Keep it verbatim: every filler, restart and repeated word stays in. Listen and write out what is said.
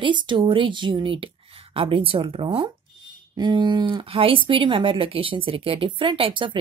Storage unit அப்படின்னு சொல்கிறோம். High speed memory locations இருக்குது. Different types of.